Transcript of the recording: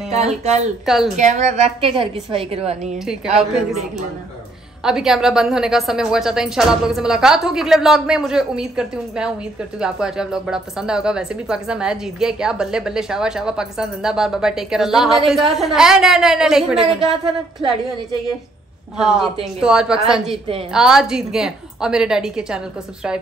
कल कल कैमरा रख के घर की सफाई करवानी है, ठीक है, आप लोग देख लेना। अभी कैमरा बंद होने का समय हुआ चाहता है। इंशाल्लाह आप लोगों से मुलाकात होगी अगले व्लॉग में। मैं उम्मीद करती हूँ कि आपको आज का व्लॉग बड़ा पसंद आएगा। वैसे भी पाकिस्तान मैच जीत गया, क्या बल्ले बल्ले, शावा शावा, पाकिस्तान जिंदाबाद, बाबा टेक केयर, अल्लाह हाफिज़। And and and एक मिनट, मैंने कहा था ना खिलाड़ी होने चाहिए, हाँ, जीतेंगे। तो आज पाकिस्तान जीते हैं, आज जीत गए हैं। और मेरे डैडी के चैनल को सब्सक्राइब।